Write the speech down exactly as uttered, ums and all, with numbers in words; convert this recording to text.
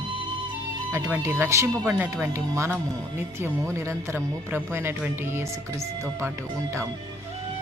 అటువంటి రక్షింపబడినటువంటి మనము నిత్యము నిరంతరము ప్రభు అయినటువంటి యేసుక్రీస్తుతో పాటు ఉంటాము.